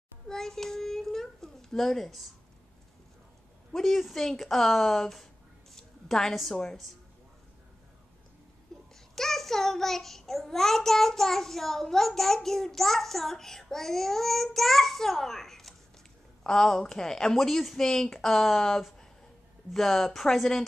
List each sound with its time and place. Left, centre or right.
0.3 s a sound: centre
3.7 s a child's voice: centre
8.7 s babbling: centre
9.1 s a child's voice: centre